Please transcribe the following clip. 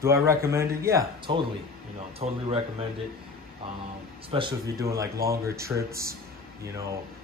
Do I recommend it? Yeah, totally. You know, totally recommend it. Especially if you're doing like longer trips, you know.